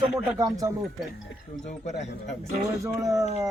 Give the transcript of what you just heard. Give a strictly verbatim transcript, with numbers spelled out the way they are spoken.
मोठं काम चालू होतं. जवळजवळ.